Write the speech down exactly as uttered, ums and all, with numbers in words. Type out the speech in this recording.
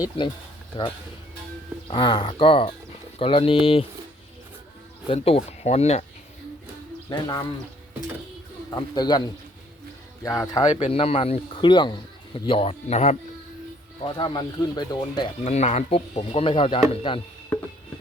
นิดนึงครับ อ่าก็กรณี เป็นตูดฮอนเนี่ย แนะนำ คำเตือน อย่าใช้เป็นน้ำมันเครื่องหยอดนะครับ เพราะถ้ามันขึ้นไปโดนแดดนานๆปุ๊บผมก็ไม่เข้าใจเหมือนกัน